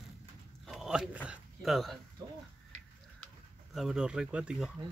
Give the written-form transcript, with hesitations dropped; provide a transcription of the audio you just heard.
Oh, está pero re cuático.